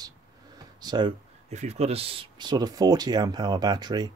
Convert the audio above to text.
So if you've got a sort of 40 amp hour battery,